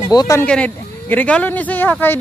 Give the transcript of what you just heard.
Butan kini giregalo ni siya kay.